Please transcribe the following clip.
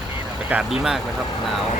อากาศดีมากนะครับ หนาว